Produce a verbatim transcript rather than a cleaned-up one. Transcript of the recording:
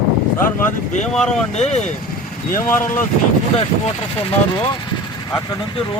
Sir, మాది భీమవరం అండి. భీమవరంలో sea food exporters ఉన్నారు. అక్కడ నుంచి.